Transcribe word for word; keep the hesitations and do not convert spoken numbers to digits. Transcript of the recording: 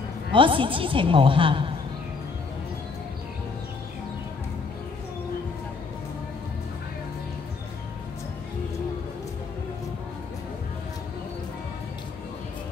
我是痴情無限。